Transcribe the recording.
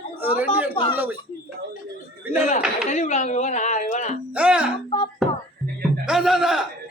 அது ரெண்டு எடுத்து உள்ள வை. இல்ல, தள்ளி விடாங்க, வேணாம் வேணாம். ஏ, பேசாத.